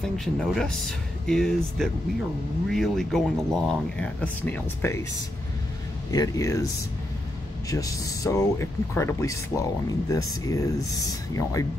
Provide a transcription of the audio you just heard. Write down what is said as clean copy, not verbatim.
Thing to notice is that we are really going along at a snail's pace. It is just so incredibly slow. I mean, this is, you know, I